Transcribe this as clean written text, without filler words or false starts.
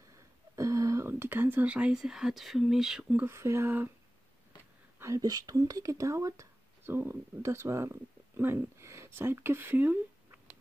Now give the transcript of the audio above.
Und die ganze Reise hat für mich ungefähr halbe Stunde gedauert. So, das war mein Zeitgefühl.